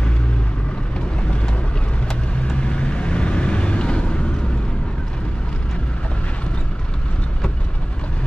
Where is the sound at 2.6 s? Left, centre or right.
Left.